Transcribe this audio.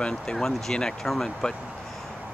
They won the GNAC tournament, but